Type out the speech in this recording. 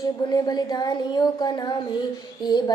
बुने बलिदानियों का नाम है। ये।